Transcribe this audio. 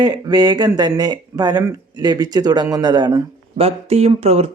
വേഗം തന്നെ ഫലം ലഭിച്ചു തുടങ്ങുന്നതാണ്. ഭക്തിയും പ്രവൃത്തി.